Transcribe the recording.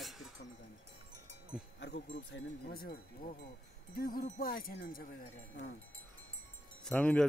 अर्को ग्रुप छैन नि। हजुर, हो हो, दुई ग्रुप पो आएको छैनन् सबै गरेर।